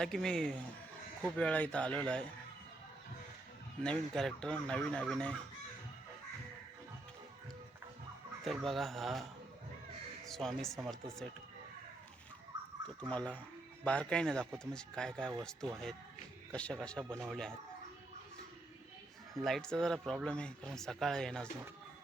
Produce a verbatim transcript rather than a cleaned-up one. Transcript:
की मी खूप वेळा इथं आलेलो आहे. नवीन कॅरेक्टर, नवीन अभिनय. तर बघा, हा स्वामी समर्थ सेट. तो तुम्हाला बारकाईने दाखवतो, म्हणजे काय काय वस्तू आहेत, कशा कशा बनवल्या आहेत. लाईटचा जरा प्रॉब्लेम आहे, कारण सकाळ आहे ना अजून.